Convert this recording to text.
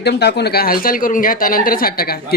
एकदम टाकू नका, हालचाल करून घ्या, त्यानंतरच हात टाका.